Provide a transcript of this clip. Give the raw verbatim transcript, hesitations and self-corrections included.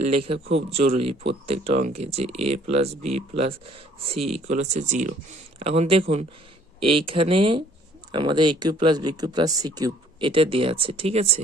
লেখা খুব জরুরি প্রত্যেকটা অঙ্কে যে A plus B plus C equal হচ্ছে জিরো। এখন দেখুন, এইখানে আমাদের A cube plus B cube plus C cube এটা দেওয়া আছে, ঠিক আছে?